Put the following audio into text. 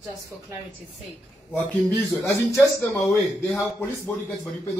Just for clarity's sake. Wakimbizwe, as in chase them away. They have police bodyguards, but you pay.